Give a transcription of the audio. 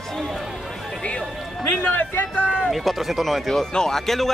1900. 1492. No, ¿a qué lugar?